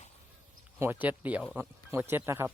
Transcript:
หัวเจ็ตเดี่ยว หัวเจ็ตนะครับ